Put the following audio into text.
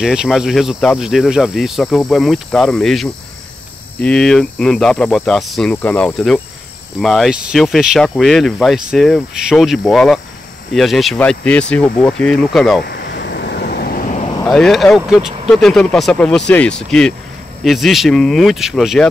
Gente, mas os resultados dele eu já vi, só que o robô é muito caro mesmo e não dá pra botar assim no canal, entendeu? Mas se eu fechar com ele, vai ser show de bola e a gente vai ter esse robô aqui no canal. Aí é o que eu tô tentando passar pra você, é isso, que existem muitos projetos.